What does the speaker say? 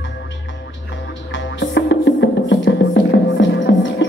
(no speech)